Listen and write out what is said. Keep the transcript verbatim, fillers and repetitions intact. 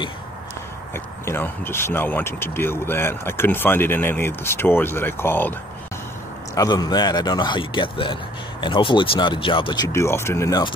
I, you know, just not wanting to deal with that. I couldn't find it in any of the stores that I called. Other than that, I don't know how you get that. And hopefully it's not a job that you do often enough.